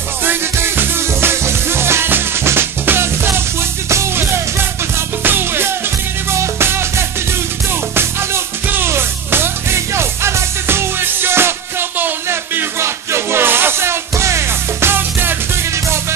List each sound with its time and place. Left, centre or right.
0.2 s music: right